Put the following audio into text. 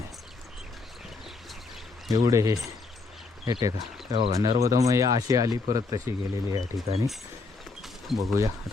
एवढे हे हे टेका. हे बघा, नर्मदा मैया अशी आली, परत तशी गेलेली या ठिकाणी. बघूया.